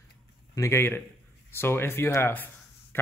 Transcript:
Negate it. So if you have